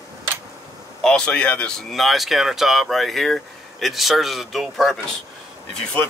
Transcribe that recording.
Also, you have this nice countertop right here. It serves as a dual purpose. If you flip